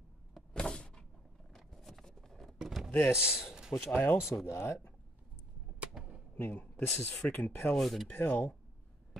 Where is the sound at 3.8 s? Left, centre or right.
Left.